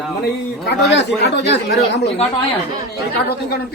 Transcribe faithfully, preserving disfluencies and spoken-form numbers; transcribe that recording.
મને ઈ કાંટો જ્યાં છે, કાંટો જ્યાં છે, મારે સાંભળો. કાંટો અહીંયા છે. ઈ કાંટો તીન કાંટો.